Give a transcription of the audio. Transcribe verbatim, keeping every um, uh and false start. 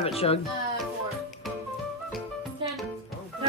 Haven't chugged. Uh, four. Ten.